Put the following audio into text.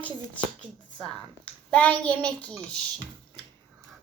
Herkese çıkacağım. Ben yemek yiyişim.